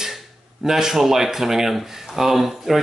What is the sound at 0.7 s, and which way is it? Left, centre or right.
Speech, centre.